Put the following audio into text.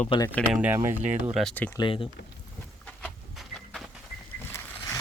లోపల ఎక్కడ ఏం డ్యామేజ్ లేదు, రస్టింగ్ లేదు.